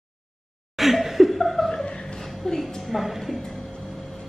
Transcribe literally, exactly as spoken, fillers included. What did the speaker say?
Licik banget itu.